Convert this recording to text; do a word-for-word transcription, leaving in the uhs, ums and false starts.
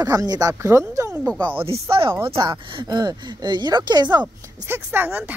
갑니다. 그런 정보가 어딨어요. 자, 어, 이렇게 해서 색상은 다.